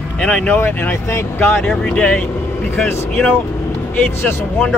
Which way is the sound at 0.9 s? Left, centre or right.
Left.